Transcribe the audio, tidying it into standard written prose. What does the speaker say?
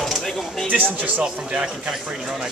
Distance yourself from Dak and kind of create your own identity?